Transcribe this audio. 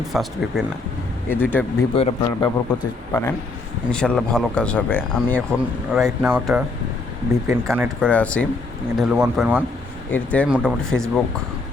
Fast VPN, এই দুইটা VPN আপনারা ব্যবহার করতে পারেন, ইনশাল্লাহ ভালো কাজ হবে। আমি এখন রাইট now একটা ভিপিএন কানেক্ট করে আছি, এটা হলো 1.1। এতে মোটামুটি ফেসবুক।